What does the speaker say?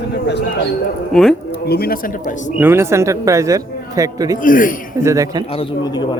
ওই Luminous enterprise. Luminous এন্টারপ্রাইজের factory, এই যে দেখেন। আরো জমি ওদিকে।